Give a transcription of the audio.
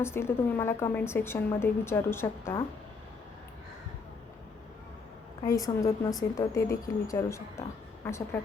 असतील तर तुम्ही मला कमेंट सेक्शनमध्ये विचारू शकता. काही समजत नसेल तर ते देखील विचारू शकता. अशा प्रकारे.